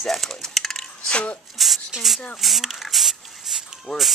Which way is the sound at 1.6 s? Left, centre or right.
Centre.